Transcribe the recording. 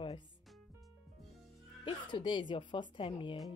If today is your first time here,